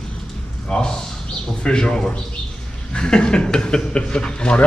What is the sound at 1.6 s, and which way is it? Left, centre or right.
Speech, centre.